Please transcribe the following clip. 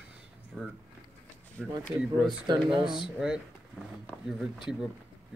Vertebrosternals, right? Your vertebral.